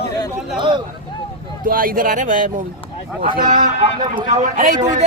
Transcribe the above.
तो इधर आ रे भाई. आता आपल्या भुसावळ अरे तू इधर.